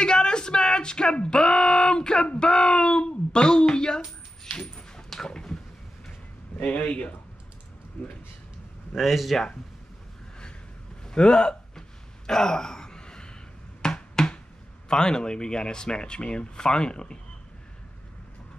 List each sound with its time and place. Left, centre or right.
0.0 s music: left
4.6 s dog: centre
6.6 s speech: left
8.9 s speech: centre
11.1 s a sound: left
14.9 s speech: centre